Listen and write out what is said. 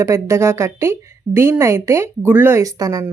పెద్దగా కట్టి దీన్నైతే గుళ్ళో ఇస్తానన్నమాట.